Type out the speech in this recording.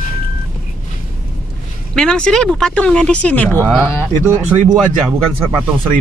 Memang 1000 patungnya di sini, Bu. Nah, itu 1000 wajah, bukan patung 1000.